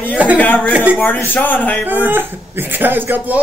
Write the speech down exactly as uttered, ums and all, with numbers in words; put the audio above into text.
You got rid of Marty Schottenheimer. You guys got blown.